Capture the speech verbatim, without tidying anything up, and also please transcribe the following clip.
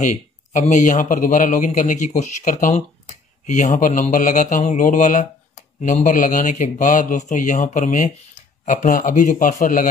है। अब मैं यहाँ पर दोबारा लॉगिन करने की कोशिश करता हूँ। यहाँ पर नंबर लगाता हूँ लोड वाला। नंबर लगाने के बाद दोस्तों यहाँ पर मैं अपना अभी जो पासवर्ड लगा।